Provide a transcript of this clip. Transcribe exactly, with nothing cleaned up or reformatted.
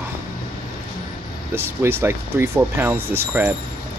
This weighs like three, four pounds, this crab.